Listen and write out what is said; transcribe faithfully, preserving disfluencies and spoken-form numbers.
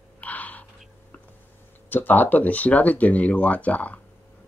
ちょっと後で調べてみるわ、じゃあ。